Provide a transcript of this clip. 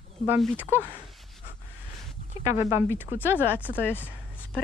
Bambitku? Ciekawe bambitku, co? Zobacz, co to jest?